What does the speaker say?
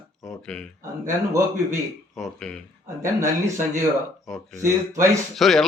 Okay. And then OPB. Okay. And then Nalini Sanjeevarao. Okay. She is twice. Sir.